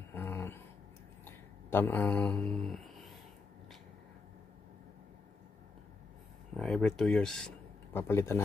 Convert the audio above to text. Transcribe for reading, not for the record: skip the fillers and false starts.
Every 2 years papalitan.